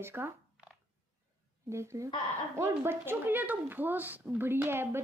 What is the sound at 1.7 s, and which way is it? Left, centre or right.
Speech, right.